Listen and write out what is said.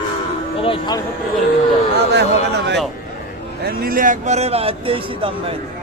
ও ভাই, 70.5 করে দিন। না ভাই, হবে না ভাই। দাও। নিলে একবারে 23 দাম ভাই।